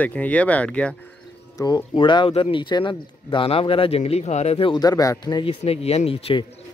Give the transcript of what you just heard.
देखें ये बैठ गया तो उड़ा उधर नीचे ना, दाना वगैरह जंगली खा रहे थे, उधर बैठने की इसने किया नीचे।